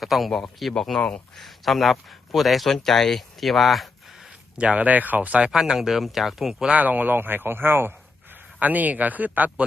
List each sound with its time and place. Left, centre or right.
0.0 s speech: centre
0.8 s speech: centre
4.5 s speech: right
5.5 s speech: centre
6.5 s speech: centre
6.7 s speech: right
8.5 s speech: right